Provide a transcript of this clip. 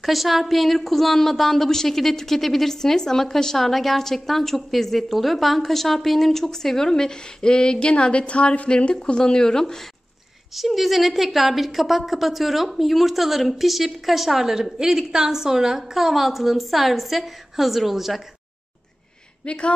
Kaşar peynir kullanmadan da bu şekilde tüketebilirsiniz ama kaşarla gerçekten çok lezzetli oluyor. Ben kaşar peynirini çok seviyorum ve genelde tariflerimde kullanıyorum. Şimdi üzerine tekrar bir kapak kapatıyorum. Yumurtalarım pişip kaşarlarım eridikten sonra kahvaltılığım servise hazır olacak. Ve